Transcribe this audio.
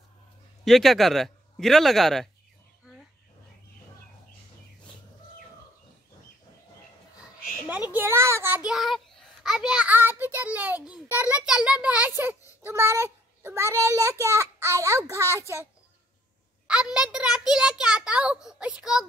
ये क्या कर रहा है? गिरा लगा रहा है। मैंने गिरा लगा दिया है, अब ये आप ही चल लेगी। चलो चलो भैंस, तुम्हारे लेके आया हूँ घास। अब मैं दराती लेके आता हूँ उसको।